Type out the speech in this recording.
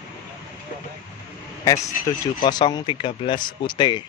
S7013UT.